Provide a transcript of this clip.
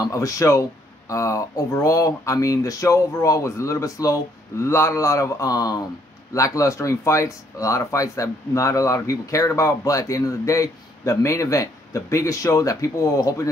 Of a show. Overall, I mean, the show overall was a little bit slow. A lot of lackluster fights. A lot of fights that not a lot of people cared about. But at the end of the day, the main event, the biggest show that people were hoping to